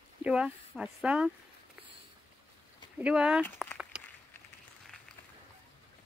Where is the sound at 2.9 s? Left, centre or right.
Centre.